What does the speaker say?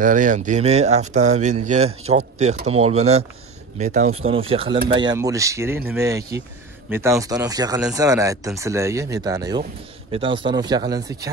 Ham demak, avtomobilga katta ehtimol bilan metan установка qilinmagan bo'lishi kerak. Nimagaki metan установка qilinsa, mana aytdim sizlarga, metani yo'q. Metan установка qilinsa.